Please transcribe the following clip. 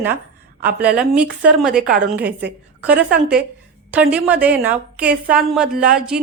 ना आपल्याला मिक्सरमध्ये काढून घ्यायचे. खरं सांगते, थंडीमध्ये ना केसांमधला जी